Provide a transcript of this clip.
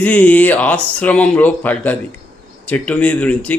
ఇది ఆశ్రమంలో పడ్డది, చెట్టు మీద నుంచి.